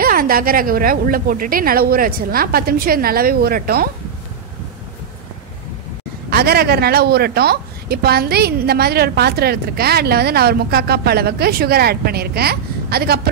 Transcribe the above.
அந்த அகர் அகரை உள்ளே போட்டுட்டு நல்லா ஊற வச்சிடலாம். 10 நிமிஷம் இது நல்லாவே ஊறட்டும். அகர் அகர் நல்லா ஊறட்டும். இப்போ வந்து இந்த மாதிரி ஒரு பாத்திரம் எடுத்திருக்கேன். அதில் வந்து நான் ஒரு 3/4 கப் அளவுக்கு சுகர் ஆட் பண்ணியிருக்கேன். அதுக்கப்புறம்